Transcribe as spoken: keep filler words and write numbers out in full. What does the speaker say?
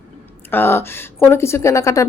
কোনো কিছু কেনাকাটার।